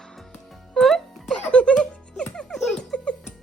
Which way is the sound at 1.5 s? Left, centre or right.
Left.